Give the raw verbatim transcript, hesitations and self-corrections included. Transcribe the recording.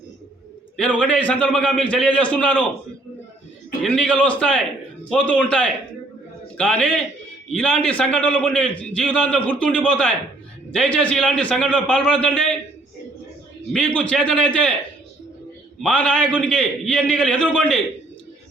నేను ఒకటే ఈ సందర్భంగా మీకు తెలియజేస్తున్నాను, ఎన్నికలు వస్తాయి, పోతూ ఉంటాయి, కానీ ఇలాంటి సంఘటనలు కొన్ని జీవితాంతం గుర్తుండిపోతాయి. దయచేసి ఇలాంటి సంఘటనలు పాల్పడద్దండి. మీకు చేతనైతే మా నాయకునికి ఈ ఎన్నికలు ఎదుర్కోండి.